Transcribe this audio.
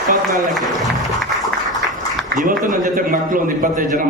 24ಕ್ಕೆ. ಇವತ್ತು ನನ್ನ ಜೊತೆ ಮಕ್ಕಳು ಒಂದು 25 ಜನ.